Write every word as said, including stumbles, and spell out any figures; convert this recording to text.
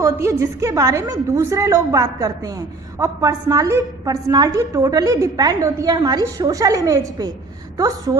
होती है जिसके बारे में दूसरे लोग बात करते हैं, और personality personality totally depend होती है हमारी सोशल इमेज पे। तो।